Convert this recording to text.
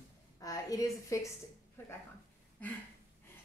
It is fixed. Put it back on.